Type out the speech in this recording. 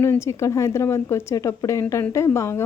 నుంచి ఇక్కడ హైదరాబాద్కి వచ్చేటప్పుడు ఏంటంటే బాగా.